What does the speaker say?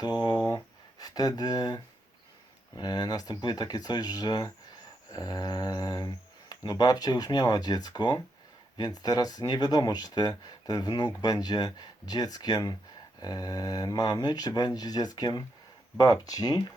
To wtedy następuje takie coś, że no babcia już miała dziecko, więc teraz nie wiadomo, czy ten wnuk będzie dzieckiem mamy, czy będzie dzieckiem babci.